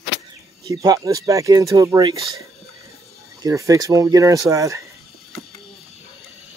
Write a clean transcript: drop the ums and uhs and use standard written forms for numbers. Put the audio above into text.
Keep popping this back in until it breaks. Get her fixed when we get her inside.